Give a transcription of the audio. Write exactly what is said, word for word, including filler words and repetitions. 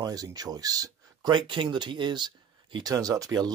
Surprising choice. Great king that he is, he turns out to be a